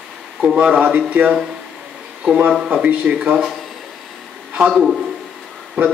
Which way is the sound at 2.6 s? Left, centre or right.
Right.